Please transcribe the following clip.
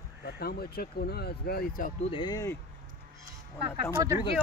Па таму е чека онаа зградица, оттуде, еј. Она таму друга.